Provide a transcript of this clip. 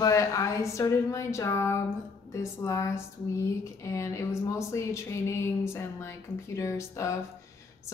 But I started my job this last week and it was mostly trainings and like computer stuff.